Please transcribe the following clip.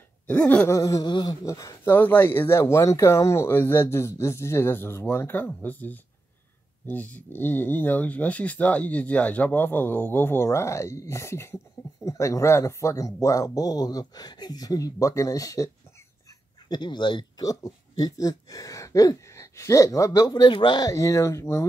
So I was like, is that one cum or is that just, that's just one cum? This is, you know, once you start, you just, yeah, jump off of it or go for a ride. Like ride a fucking wild bull. You bucking that shit. He was like, go. He just, shit, am I built for this ride? You know, when we